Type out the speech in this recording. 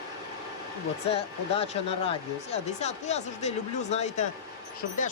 Бо це подача на радіус. Я десятку, я завжди люблю, знаєте, щоб де.